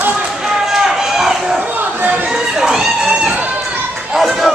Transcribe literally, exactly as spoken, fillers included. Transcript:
Asuka!